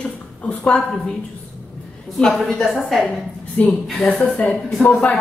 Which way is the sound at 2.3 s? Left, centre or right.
Centre.